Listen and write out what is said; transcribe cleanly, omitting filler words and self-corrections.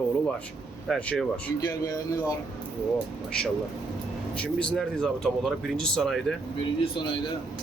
Oğlu var. Her şey var. Hünkar beğeni var. Oo maşallah. Şimdi biz neredeyiz abi tam olarak? Birinci sanayide. Birinci sanayide.